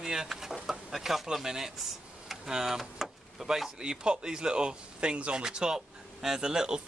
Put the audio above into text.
A couple of minutes, but basically you pop these little things on the top. There's a little